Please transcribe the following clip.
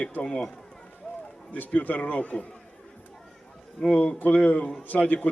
Тому десь півтора року. Ну, коли в садіку.